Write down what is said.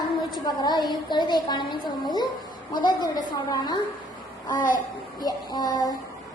முழிச்சு பார்க்குறா, ஐயோ கழுதையை காணுமேன்னு சொல்லும்போது முதல் திருட சொல்கிறான்னா,